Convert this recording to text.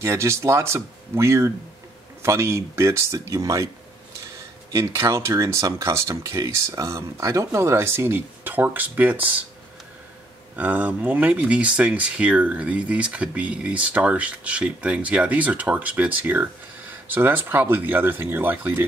Yeah, just lots of weird, funny bits that you might encounter in some custom case. I don't know that I see any Torx bits. Well, maybe these things here, these could be these star-shaped things. Yeah, these are Torx bits here. So that's probably the other thing you're likely to